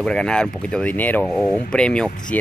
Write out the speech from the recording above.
Logra ganar un poquito de dinero o un premio si